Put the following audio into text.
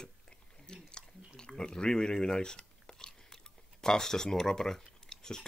It's really, really nice. Pasta's no rubbery. It's just